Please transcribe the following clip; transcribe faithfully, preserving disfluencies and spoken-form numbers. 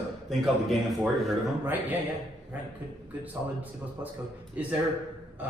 Thing called the Gang of Four. You heard of them? Right, yeah, yeah, right. Good, good, solid C plus plus code. Is there